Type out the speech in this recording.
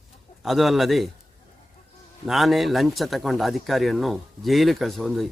ಅದು ಅಲ್ಲದೆ ನಾನೇ ಲಂಚ ತಗೊಂಡ ಅಧಿಕಾರಿಯನ್ನು ಜೈಲಿಗೆ ಕಳಿಸುವ ಒಂದು.